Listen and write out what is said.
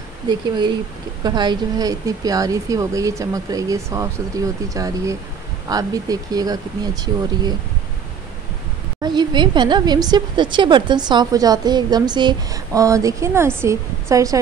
देखिए मेरी कढ़ाई जो है इतनी प्यारी सी हो गई है, चमक रही है, साफ़ सुथरी होती जा रही है। आप भी देखिएगा कितनी अच्छी हो रही है। हाँ, ये विम है ना, विम से बहुत अच्छे बर्तन साफ़ हो जाते हैं एकदम से। और देखिए ना, इसे साइड साइड।